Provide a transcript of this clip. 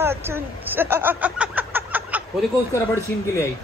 चुंचा। वो देखो उसका रबड़ छीन के ले आई।